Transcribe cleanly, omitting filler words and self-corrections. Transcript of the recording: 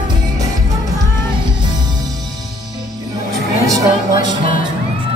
You know it's been so much time.